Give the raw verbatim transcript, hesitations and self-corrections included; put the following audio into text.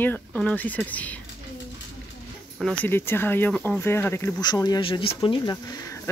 On a aussi celle-ci. On a aussi les terrariums en verre avec le bouchon liège disponible.